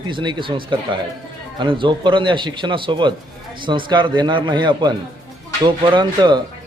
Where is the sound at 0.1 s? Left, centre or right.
Right.